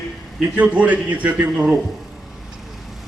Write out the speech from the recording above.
Які утворять ініціативну групу.